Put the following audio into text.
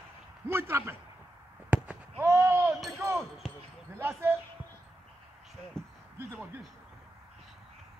Mooi trappen. Oh, niet goed. De laatste. Give the ball, give.